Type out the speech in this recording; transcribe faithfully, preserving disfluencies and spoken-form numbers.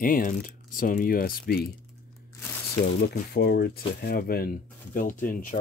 and some U S B. So looking forward to having built-in charging.